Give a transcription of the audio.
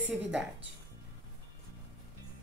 Agressividade.